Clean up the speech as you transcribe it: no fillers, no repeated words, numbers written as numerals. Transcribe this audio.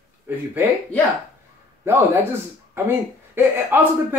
If you pay? Yeah. No, that just, I mean, it also depends.